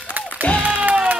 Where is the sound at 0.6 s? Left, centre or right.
Right.